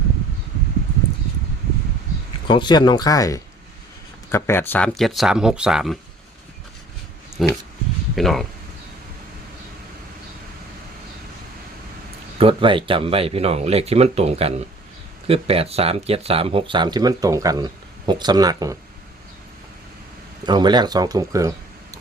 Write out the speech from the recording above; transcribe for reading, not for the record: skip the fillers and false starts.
ของเซียนหนองคาย กับ83 73 63นี่ พี่น้อง จดไว้จำไว้พี่น้องเลขที่มันตรงกัน คือ83 73 63ที่มันตรงกันหกสำนัก เอามาแรง2 ทุ่มครึ่ง